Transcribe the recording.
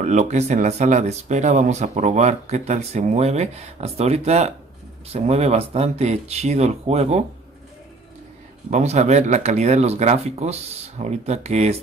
Lo que es en la sala de espera, vamos a probar qué tal se mueve. Hasta ahorita se mueve bastante chido el juego. Vamos a ver la calidad de los gráficos. Ahorita que